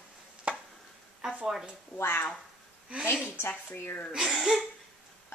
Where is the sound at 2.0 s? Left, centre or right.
Left.